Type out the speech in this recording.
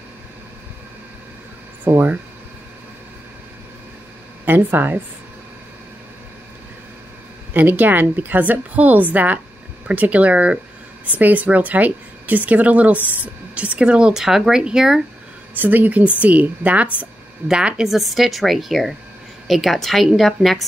4, and 5. And again, because it pulls that particular space real tight, just give it a little tug right here so that you can see that is a stitch right here. It got tightened up next.